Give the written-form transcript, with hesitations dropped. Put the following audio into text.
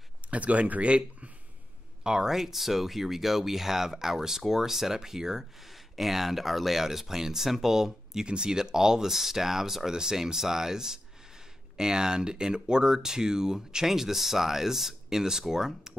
Let's go ahead and create. All right, so here we go. We have our score set up here, and our layout is plain and simple. You can see that all the staves are the same size. And in order to change the size in the score,